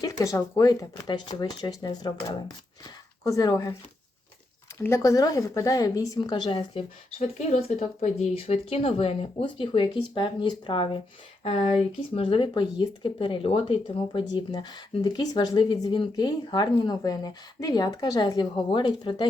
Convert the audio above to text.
Тільки жалкуєте про те, що ви щось не зробили. Козироги. Для козирогів випадає вісімка жезлів, швидкий розвиток подій, швидкі новини, успіх у якійсь певній справі, якісь можливі поїздки, перельоти і тому подібне, якісь важливі дзвінки, гарні новини. Дев'ятка жезлів говорить про те,